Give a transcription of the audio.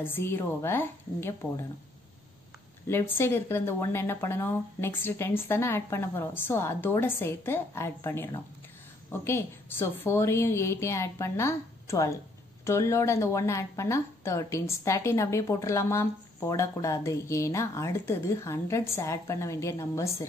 ஜீரோவை இங்கே போடணும். லெஃப்ட் சைடு இருக்கிற இந்த ஒன்று என்ன பண்ணணும்? நெக்ஸ்ட் டென்ஸ் தானே ஆட் பண்ண போகிறோம். ஸோ அதோட சேர்த்து ஆட் பண்ணிடணும். ஓகே, ஸோ ஃபோரையும் எயிட்டையும் ஆட் பண்ணால் 12. 12ஓட அந்த ஒன்றை ஆட் பண்ணால் 13. 13 அப்படியே போட்டுடலாமா? போடக்கூடாது. ஏன்னா அடுத்தது ஹண்ட்ரட்ஸ் ஆட் பண்ண வேண்டிய நம்பர்ஸ்.